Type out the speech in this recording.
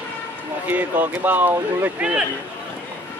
Khi có cái bao du lịch thì.